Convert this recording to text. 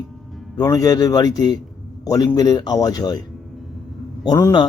রণজয়দের বাড়িতে কলিং বেলের আওয়াজ হয়। অনন্যা।